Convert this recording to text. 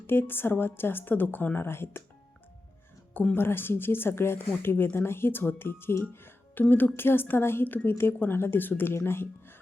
तेच सर्वात जास्त दुखवणार आहेत. कुंभराशींची सगळ्यात मोठी वेदना हीच होती की तुम्ही दुःखी असतानाही तुम्ही ते कोणाला दिसू दिले नाही.